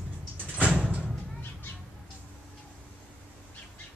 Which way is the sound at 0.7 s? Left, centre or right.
Right.